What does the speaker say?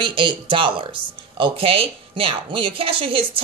$38. Okay? Now, when your cashier hits